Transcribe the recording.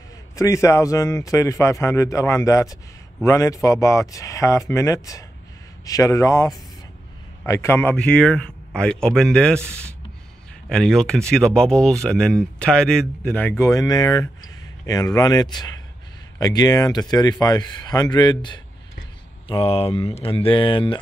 3,000, 3,500, around that. Run it for about half minute, shut it off. I come up here, I open this, and you can see the bubbles, and then tight it. Then I go in there and run it again to 3,500. And then